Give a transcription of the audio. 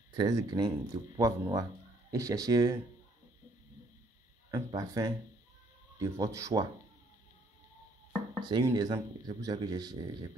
13 grains de poivre noir et cherchez un parfum de votre choix. C'est un exemple, c'est pour ça que j'ai.